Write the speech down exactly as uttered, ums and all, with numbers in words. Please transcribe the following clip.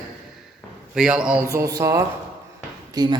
Real alıcı olsa qiymət.